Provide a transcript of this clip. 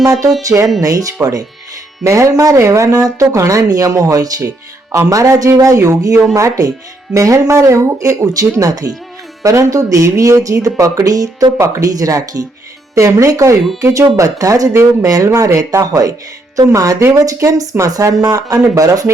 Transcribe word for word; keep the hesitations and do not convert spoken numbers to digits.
તો ચેન નહીં જ પડે. મહેલમાં રહેવાના તો ઘણા નિયમો હોય છે. અમારા જેવા યોગીઓ માટે મહેલમાં રહેવું એ ઉચિત નથી. પરંતુ દેવીએ જીદ પકડી તો પકડી જ રાખી. તેમણે કહ્યું કે જો બધા જ દેવ મહેલમાં રહેતા હોય તો મહાદેવ જ કેમ સ્મશાનમાં અને બરફની